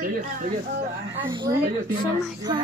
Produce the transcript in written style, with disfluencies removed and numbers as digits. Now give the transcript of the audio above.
Sometimes.